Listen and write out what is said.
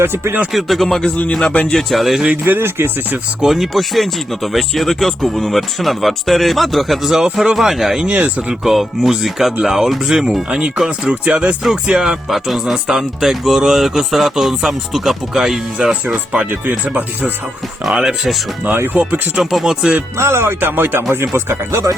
Raczej pieniążki do tego magazynu nie nabędziecie, ale jeżeli dwie dyszki jesteście skłonni poświęcić, no to weźcie je do kiosku, bo numer 3 na 2 4 ma trochę do zaoferowania i nie jest to tylko muzyka dla olbrzymów, ani konstrukcja, destrukcja. Patrząc na stan tego rollercoastera, to on sam stuka, puka i zaraz się rozpadnie, tu nie trzeba dinozaurów. No ale przeszło. No i chłopy krzyczą pomocy, no ale oj tam, oj tam, chodźmy poskakać. Dobra,